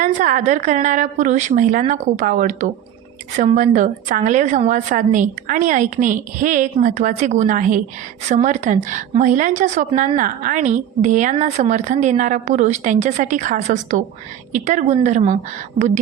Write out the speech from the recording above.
महिलांचा आदर करणारा पुरुष महिलांना खूप आवडतो. संबंध, चांगले संवाद साधणे आणि ऐकणे हे एक महत्त्वाचे गुण आहे. समर्थन, महिलांच्या स्वप्नांना आणि ध्येयांना समर्थन देणारा पुरुष त्यांच्यासाठी खास असतो. इतर गुणधर्म, बुद्धी.